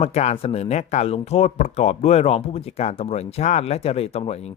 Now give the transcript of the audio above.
รรมการเสนอแนะการลงโทษประกอบด้วยรองผู้บัญชาการตำรวจแห่งชาติและจเรตำรวจแห่ง